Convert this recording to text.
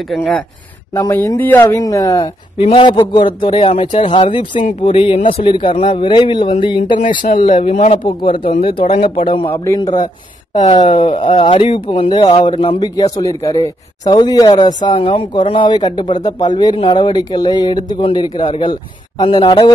இருக்குங்க. நம்ம இந்தியாவின் விமான போக்குவரத்து துறை அமைச்சர் ஹர்தீப் சிங் பூரி என்ன சொல்லியிருக்காருன்னா, விரைவில் வந்து இன்டர்நேஷனல் விமான போக்குவரத்து வந்து தொடங்கப்படும் அப்படின்ற அறிவிப்பு வந்து அவர் நம்பிக்கையா சொல்லியிருக்காரு. சவுதி அரசாங்கம் கொரோனாவை கட்டுப்படுத்த பல்வேறு நடவடிக்கைகளை எடுத்துக்கொண்டிருக்கிறார்கள். அந்த